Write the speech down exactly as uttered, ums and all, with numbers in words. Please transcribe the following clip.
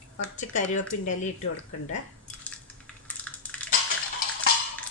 കുറച്ച് കരുവേപ്പിന്റെ ഇല ഇട്ട് കൊടുക്കുന്നുണ്ട്.